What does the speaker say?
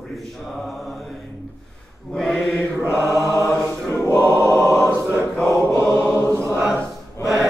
Shine. We rush towards the cobbles, lads, where